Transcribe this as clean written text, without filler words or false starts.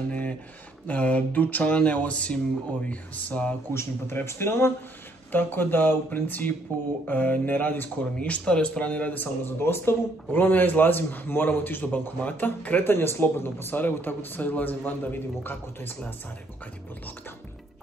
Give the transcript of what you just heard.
Ne dućane osim ovih sa kućnim potrepštinama. Tako da u principu ne radi skoro ništa, restorani rade samo za dostavu. Uglavnom ja izlazim, moram otići do bankomata. Kretanje je slobodno po Sarajevu, tako da sad izlazim van da vidimo kako to izgleda Sarajevo kad je pod lockdown.